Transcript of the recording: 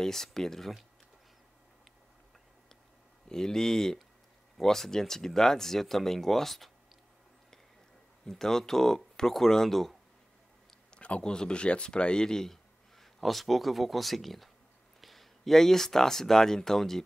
Esse Pedro, viu? Ele gosta de antiguidades, eu também gosto. Então eu estou procurando alguns objetos para ele. Aos poucos eu vou conseguindo. E aí está a cidade então de